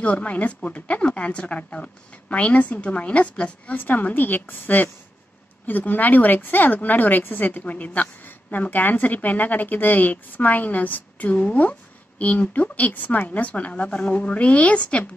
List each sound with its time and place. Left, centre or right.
0.0 s a woman's voice: left